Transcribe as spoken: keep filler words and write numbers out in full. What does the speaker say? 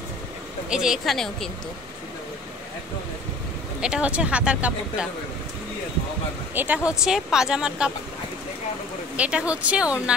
এই যে এখানেও কিন্তু এটা হচ্ছে হাতার কাপড়টা, এটা হচ্ছে পাজামার কাপড়, এটা হচ্ছে ওড়না।